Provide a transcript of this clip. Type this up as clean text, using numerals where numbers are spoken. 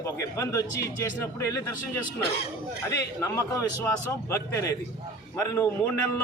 ఒక ఇబ్బంది వచ్చి చేసినప్పుడు వెళ్ళి దర్శనం చేసుకున్నారు. అది నమ్మకం, విశ్వాసం, భక్తి అనేది. మరి నువ్వు 3 నెలల్లో.